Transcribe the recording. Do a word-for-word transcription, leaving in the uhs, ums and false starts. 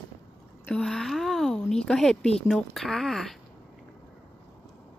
ว้าว นี่ก็เห็ดปีกนกค่ะ